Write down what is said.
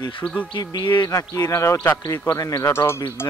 শুধু কি বিয়ে নাকি এনারাও চাকরি করেন, এনারাও বিজনেস?